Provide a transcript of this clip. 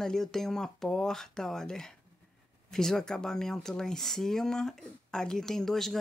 Ali eu tenho uma porta, olha. Fiz o acabamento lá em cima. Ali tem dois